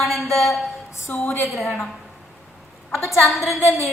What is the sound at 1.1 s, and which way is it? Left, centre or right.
Speech, left.